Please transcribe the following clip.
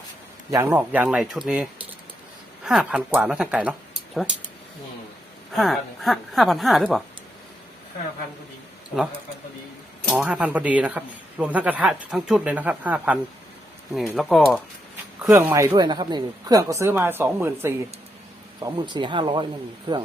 ยางนอกยางในชุดนี้5,000กว่าเนาะช่างไก่เนาะใช่ไหม 5,500หรือเปล่า 5,000พอดี เหรอ 5,000พอดี อ๋อ5,000พอดีนะครับ รวมทั้งกระทะทั้งชุดเลยนะครับ5,000นี่ แล้วก็เครื่องใหม่ด้วยนะครับนี่เครื่องก็ซื้อมา24,000 24,500นั่นเครื่อง